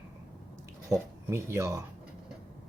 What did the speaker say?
6 มิยอ